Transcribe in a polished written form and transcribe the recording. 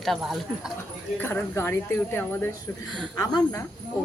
ভালো না, কারণ গাড়িতে উঠে আমাদের, আমার না।